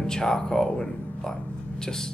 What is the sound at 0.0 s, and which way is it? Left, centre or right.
Speech, centre.